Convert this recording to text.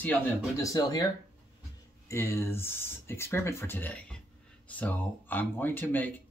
See on the windowsill here is experiment for today. So I'm going to make